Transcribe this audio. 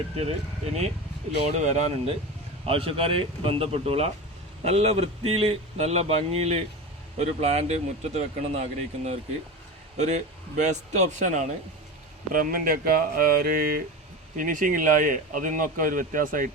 എത്തിയത്. ഇനി ലോഡ് വരാനുണ്ട്. ആവശ്യക്കാർ ബന്ധപ്പെട്ടോളാം. നല്ല വൃത്തിയിൽ നല്ല ഭംഗിയിൽ ഒരു പ്ലാന്റ് മുറ്റത്ത് വെക്കണമെന്ന് ആഗ്രഹിക്കുന്നവർക്ക് ഒരു ബെസ്റ്റ് ഓപ്ഷനാണ്. ഡ്രമ്മിന്റെ ഒക്കെ ഒരു ഫിനിഷിംഗ് ഇല്ലായേ അതിൽ നിന്നൊക്കെ ഒരു വ്യത്യാസമായിട്ട്.